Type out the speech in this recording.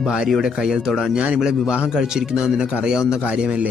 ഭാര്യയുടെ കയ്യിൽ തൊടാൻ ഞാൻ ഇവിടെ വിവാഹം കഴിച്ചിരിക്കുന്നത് നിനക്കറിയാവുന്ന കാര്യമല്ലേ?